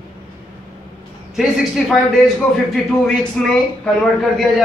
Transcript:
365 days को 52 weeks में convert कर दिया जाए।